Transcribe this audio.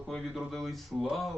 Відродились слава.